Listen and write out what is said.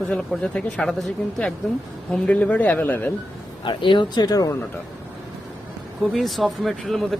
উপজেলা পর্যায় থেকে সারা দেশে কিন্তু একদম home delivery available. আর এই হচ্ছে এটার ওড়নাটা, খুবই সফট ম্যাটেরিয়ালের মধ্যে।